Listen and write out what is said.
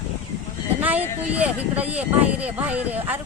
तर नाही, तू ये इकडं, ये बाहेर ये, बाहेर ये. अरे.